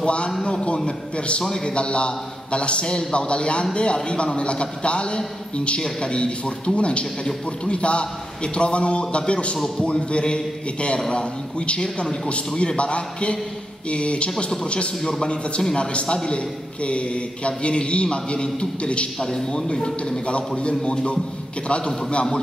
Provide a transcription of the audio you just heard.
Anno con persone che dalla selva o dalle Ande arrivano nella capitale in cerca di fortuna, in cerca di opportunità e trovano davvero solo polvere e terra in cui cercano di costruire baracche, e c'è questo processo di urbanizzazione inarrestabile che avviene lì, ma avviene in tutte le città del mondo, in tutte le megalopoli del mondo, che tra l'altro è un problema molto